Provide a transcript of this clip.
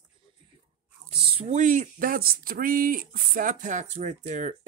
Sweet, that's 3 fat packs right there.